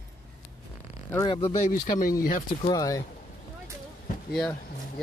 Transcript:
Hurry up, the baby's coming. You have to cry. No, I don't. Yeah.